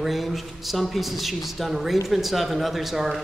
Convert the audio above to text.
Arranged. Some pieces she's done arrangements of, and others are